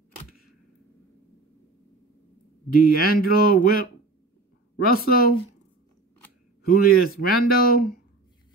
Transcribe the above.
D'Angelo Russell, Julius Randle.